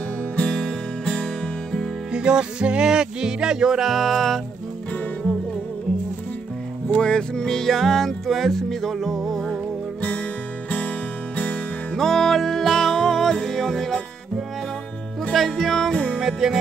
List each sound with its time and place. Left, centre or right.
0.4 s music: centre
2.1 s music: centre
7.0 s music: centre
11.3 s music: left
12.0 s music: centre
15.3 s music: centre
16.2 s music: centre